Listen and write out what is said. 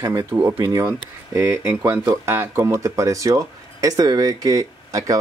Déjame tu opinión en cuanto a cómo te pareció este bebé que acaba.